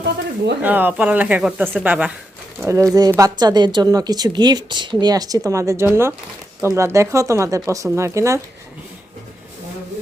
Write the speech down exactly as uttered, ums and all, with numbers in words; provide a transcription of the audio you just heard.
ও, পড়ালেখা করতেছে বাবা। হলো যে বাচ্চাদের জন্য কিছু গিফট নিয়ে আসছি তোমাদের জন্য, তোমরা দেখো তোমাদের পছন্দ হয় কিনা।